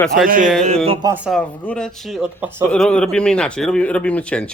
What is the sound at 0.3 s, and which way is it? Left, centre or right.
Speech, right.